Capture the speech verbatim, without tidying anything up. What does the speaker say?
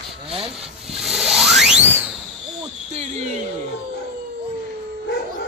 ओ तेरी।